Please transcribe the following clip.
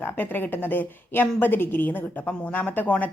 അപ്പോൾ എത്ര കിട്ടുന്നത്? 80 ഡിഗ്രി എന്ന് കിട്ടും. അപ്പം മൂന്നാമത്തെ കോൺ.